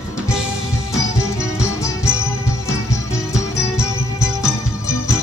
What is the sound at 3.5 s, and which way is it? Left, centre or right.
Music, centre.